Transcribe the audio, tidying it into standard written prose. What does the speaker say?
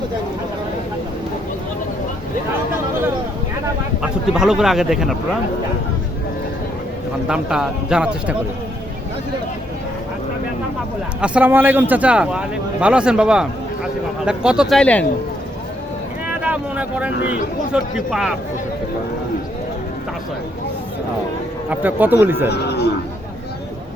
বাছুরটি ভালো করে আগে দেখেন আপনারা, এখন দামটা জানার চেষ্টা করি। আসসালামু আলাইকুম চাচা, ভালো আছেন বাবা? তা কত চাইলেন? এটা মনে করেন যে 65 পার। আপনি কত বলেছেন?